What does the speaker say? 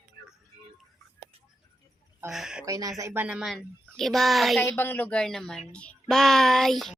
Oh, okay na, sa iba naman. Okay, bye. Pagkaibang lugar naman. Bye.